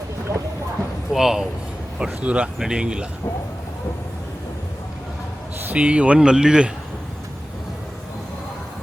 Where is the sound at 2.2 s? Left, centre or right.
Centre.